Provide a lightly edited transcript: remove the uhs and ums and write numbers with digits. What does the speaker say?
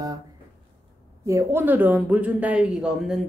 예, 오늘은 물준 다육이가 없는데.